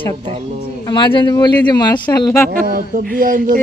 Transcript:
সাথে। মাঝে মাঝে বলি যে মাশাআল্লাহ। তো।